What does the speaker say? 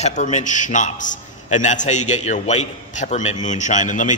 Peppermint schnapps. And that's how you get your white peppermint moonshine. And let me